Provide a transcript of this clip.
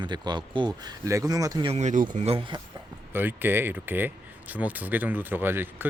될 것 같고, legroom 같은 경우에도 공간 넓게 이렇게 주먹 2개 정도 들어갈.